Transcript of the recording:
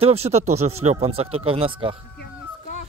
Ты вообще-то тоже в шлепанцах, только в носках. Я в носках.